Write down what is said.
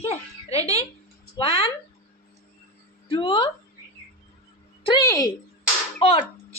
ठीक है, रेडी, 1 2 3 और।